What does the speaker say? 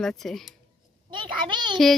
আছে। খেয়ে।